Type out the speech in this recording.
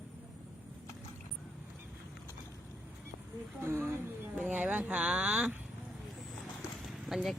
เป็นไงบ้างคะ บรรยา